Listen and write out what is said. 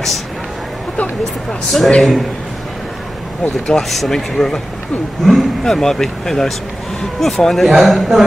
I thought it was the Glass Onion. Spain. Or the Glass something or other. That might be. Who knows? We'll find it. Yeah, no.